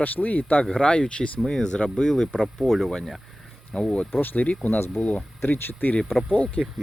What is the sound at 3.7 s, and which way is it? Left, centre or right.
Speech, left.